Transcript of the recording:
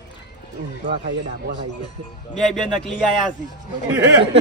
ઊંધો ખાઈ ગયો, ડાબો ખાઈ ગયો. બે બે નકલી આયા છે.